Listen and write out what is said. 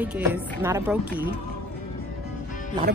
Is not a brokey. Not a